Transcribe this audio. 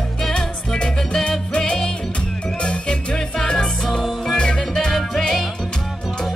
Yes, not even the rain can purify my soul, not even the rain.